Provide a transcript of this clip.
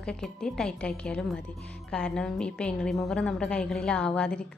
ഒക്കെ കെട്ടി ടൈറ്റാക്കിയാലും മതി. കാരണം ഈ പെയിൻറ്റ് റിമൂവർ നമ്മുടെ കൈകളിലാവാതിരിക്കുന്ന.